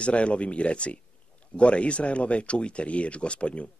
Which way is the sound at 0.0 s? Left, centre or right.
Left.